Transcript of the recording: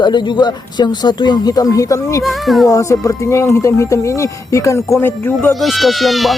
Ada juga yang satu yang hitam-hitam nih. Wah, sepertinya yang hitam-hitam ini ikan komet juga guys. Kasihan banget.